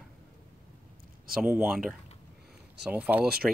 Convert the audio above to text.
Some will wander. Some will follow a straight